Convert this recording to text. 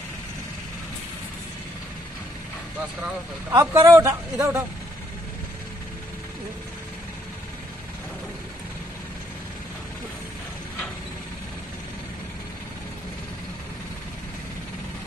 बस कराओ। आप करो, उठा, इधर उठाओ।